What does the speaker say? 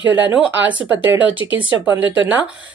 సభ్యులను ఆసుపత్రిలో చికిత్స పొందుతున్న.